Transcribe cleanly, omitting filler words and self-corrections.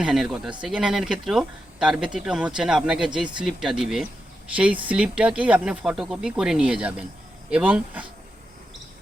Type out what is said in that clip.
হ্যান্ডের কথা, সেকেন্ড হ্যান্ডের ক্ষেত্রেও তার ব্যতিক্রম হচ্ছে না। আপনাকে যেই স্লিপটা দিবে সেই স্লিপটাকেই আপনি ফটোকপি করে নিয়ে যাবেন এবং।